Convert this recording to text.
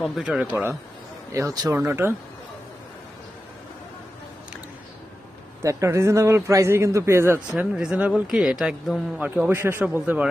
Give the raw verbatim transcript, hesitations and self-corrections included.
কম্পিউটারে করা। এ হচ্ছে ওড়নাটা। তো একটা রিজনেবল প্রাইসে কিন্তু পেয়ে যাচ্ছেন। রিজনেবল কি, এটা একদম আর কি অবিশ্বাস্য বলতে পারেন।